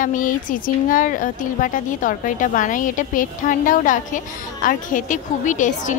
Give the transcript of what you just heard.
আমি এই চিচিঙ্গার তিলবাটা দিয়ে তরকারিটা বানাই, এটা পেট ঠান্ডাও রাখে আর খেতে খুবই টেস্টি।